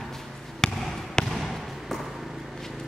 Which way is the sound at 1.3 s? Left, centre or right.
Centre.